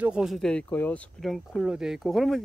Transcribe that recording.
호수 되어 있고요. 스프링클러 되어 있고. 그러면.